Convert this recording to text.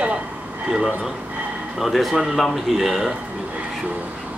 A lot. A lot, huh? Now there's one lump here. Let me show.